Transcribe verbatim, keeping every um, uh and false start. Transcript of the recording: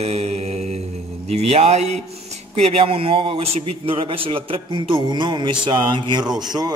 D V I. Qui abbiamo un nuovo U S B, dovrebbe essere la tre punto uno, messa anche in rosso.